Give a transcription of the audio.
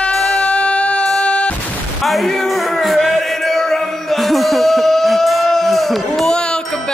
Are you ready to rumble? Welcome